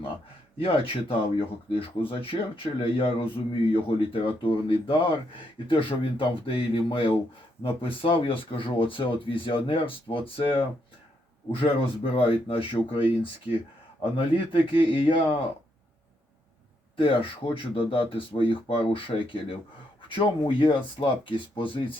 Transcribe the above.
Я читав його книжку за Черчилля, я розумію його літературний дар, і те, що він там в Daily Mail написав, я скажу, оце от візіонерство, це вже розбирають наші українські аналітики, і я теж хочу додати своїх пару шекелів. В чому є слабкість позиції?